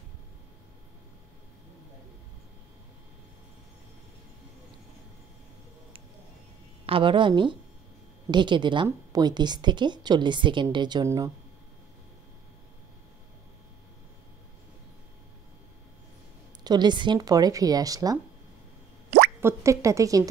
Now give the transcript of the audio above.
আবারও আমি ঢেকে দিলাম 35 থেকে 40 সেকেন্ডের জন্য। 40 সেকেন্ড পরে ফিরে আসলাম। প্রত্যেকটাতে কিন্তু